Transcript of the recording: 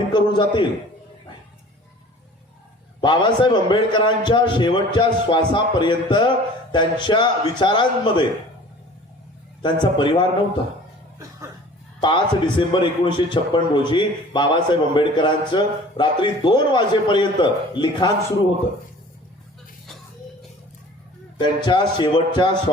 करून जातील? बाबासाहेब आंबेडकरांच्या शेवटच्या श्वासापर्यंत त्यांच्या विचारांमध्ये त्यांचा परिवार नव्हता. 5 डिसेंबर 1956 रोजी बाबासाहेब आंबेडकरांचं रात्री 2 वाजेपर्यंत लिखाण सुरू होतं. त्यांच्या शेवटच्या.